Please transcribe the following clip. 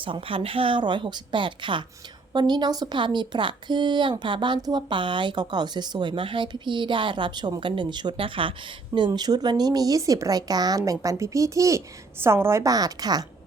2568 ค่ะ วันนี้น้องสุภามีพระเครื่องพระบ้านทั่วไปเก่าๆสวยๆมาให้พี่ๆได้รับชมกัน 1 ชุดนะคะ 1 ชุดวันนี้มี 20 รายการแบ่งปันพี่ๆที่ 200 บาทค่ะ